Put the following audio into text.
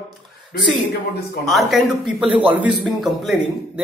Do you think about this contract? Our kind of people have always been complaining.